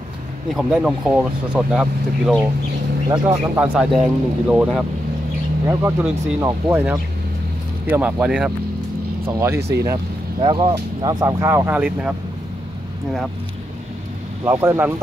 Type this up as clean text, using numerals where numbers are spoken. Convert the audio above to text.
นี่ผมได้นมโคสดๆนะครับ10 กิโล แล้วก็น้ำตาลทรายแดง1 กิโลนะครับ แล้วก็จุลินทรีย์หน่อกล้วยนะครับ ที่เราหมักไว้นี้ครับ200 ซีซีนะครับแล้วก็น้ำซามข้าว5 ลิตรนะครับ นี่นะครับ เราก็จะนำ